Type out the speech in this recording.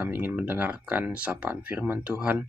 Kami ingin mendengarkan sapaan firman Tuhan.